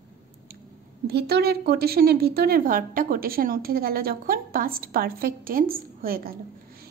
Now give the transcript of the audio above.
ভিতরের কোটেশনের ভিতরের ভার্বটা, কোটেশন উঠে গেল যখন, past perfect tense হয়ে গেল।